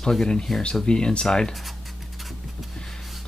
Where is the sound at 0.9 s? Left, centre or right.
Left.